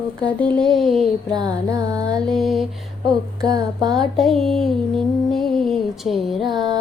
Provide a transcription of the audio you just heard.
కదిలే ప్రాణాలే ఒక్క పాటై నిన్నే చేరా.